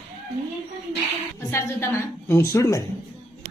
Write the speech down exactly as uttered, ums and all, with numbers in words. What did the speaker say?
ఒకసారి చూద్దామా? ఉమ్, చూడు మరి.